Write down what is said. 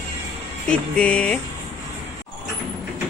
Bitti.